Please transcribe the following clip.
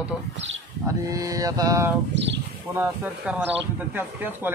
होतो आणि आता पुन्हा सर्च करणार आहोत तिथं त्याच त्याच.